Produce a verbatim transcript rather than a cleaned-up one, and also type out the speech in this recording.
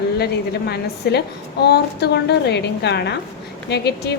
നല്ല രീതിയിൽ മനസ്സിൽ ഓർത്തുകൊണ്ട് റീഡിങ് കാണാം. നെഗറ്റീവ്.